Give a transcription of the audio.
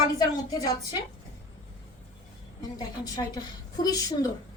আলিজার মধ্যে যাচ্ছে। দেখেন শাড়িটা খুবই সুন্দর।